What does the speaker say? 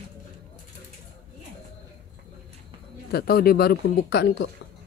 Tak tahu dia baru pembukaan kot.